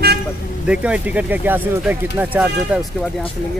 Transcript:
देखते हैं टिकट का क्या सीन होता है, कितना चार्ज होता है, उसके बाद यहाँ से लेंगे।